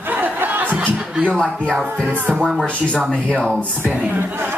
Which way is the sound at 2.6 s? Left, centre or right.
Left.